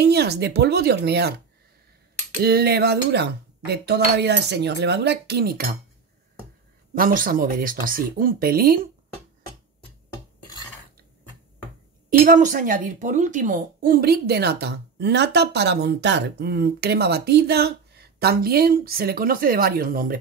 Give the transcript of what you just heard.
De polvo de hornear, levadura de toda la vida del señor, levadura química. Vamos a mover esto así un pelín. Y vamos a añadir por último un brick de nata, nata para montar, crema batida, también se le conoce de varios nombres.